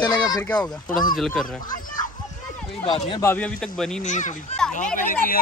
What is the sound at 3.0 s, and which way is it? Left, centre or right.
Speech, centre.